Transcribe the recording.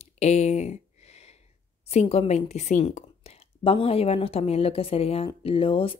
5 en 25. Vamos a llevarnos también lo que serían los